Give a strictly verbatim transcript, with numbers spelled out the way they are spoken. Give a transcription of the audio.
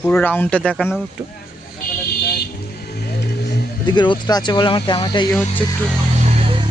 পুরো রাউন্ডটা দেখানো একটু। ওদিকে রোদটা আছে বলে আমার ক্যামেরাটা ইয়ে হচ্ছে একটু।